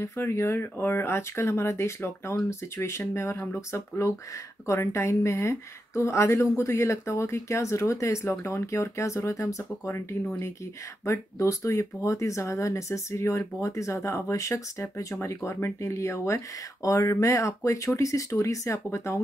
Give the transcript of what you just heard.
For year और आजकल हमारा देश लॉकडाउन सिचुएशन में और हम लोग सब लोग क्वारंटाइन में हैं। तो आधे लोगों को तो ये लगता होगा कि क्या ज़रूरत है इस लॉकडाउन की और क्या ज़रूरत है हम सबको क्वारंटीन होने की। बट दोस्तों, ये बहुत ही ज़्यादा नेसेसरी और बहुत ही ज़्यादा आवश्यक स्टेप है जो हमारी गवर्नमेंट ने लिया हुआ है। और मैं आपको एक छोटी सी स्टोरी से आपको बताऊँ।